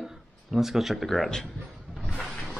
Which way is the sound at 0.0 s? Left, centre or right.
Centre.